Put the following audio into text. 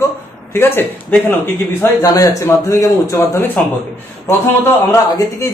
ঠিক আছে, দেখে নাও কি কি বিষয় জানা যাচ্ছে মাধ্যমিক এবং উচ্চ মাধ্যমিক সম্পর্কে। প্রথমত আমরা আগে থেকেই